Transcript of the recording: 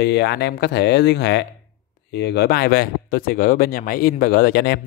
Thì anh em có thể liên hệ thì gửi bài về, tôi sẽ gửi ở bên nhà máy in và gửi lại cho anh em.